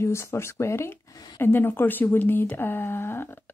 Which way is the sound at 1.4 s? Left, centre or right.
Left.